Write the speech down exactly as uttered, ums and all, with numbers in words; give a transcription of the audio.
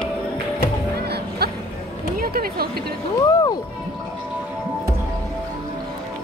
あ、にわかみ触ってくれた。おお。